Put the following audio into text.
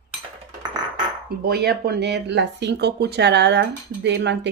Voy a poner las 5 cucharadas de mantequilla.